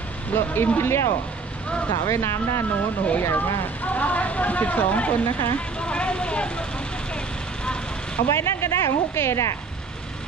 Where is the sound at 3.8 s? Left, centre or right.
Left.